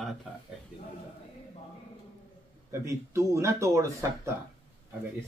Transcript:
था अहद जुदा, कभी तू न तोड़ सकता अगर इस।